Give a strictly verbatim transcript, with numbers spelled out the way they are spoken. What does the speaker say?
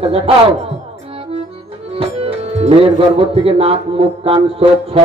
দেখাও। মেয়ের গর্ভ থেকে নাক, মুখ, কান, চোখ সব।